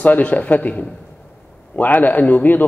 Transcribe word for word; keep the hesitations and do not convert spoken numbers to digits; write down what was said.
شأفتهم وعلى أن يبيدوا.